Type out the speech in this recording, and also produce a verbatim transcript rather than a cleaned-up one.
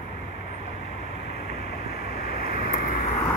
(no speech)